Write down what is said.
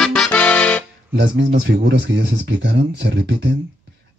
Las mismas figuras que ya se explicaron se repiten.